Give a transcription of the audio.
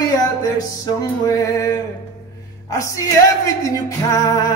Out there somewhere. I see everything you can.